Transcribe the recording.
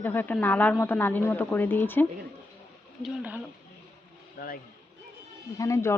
দেখো একটা নালার মতো, নালির মতো করে দিয়েছে। জল ঢালো। এখানে জল।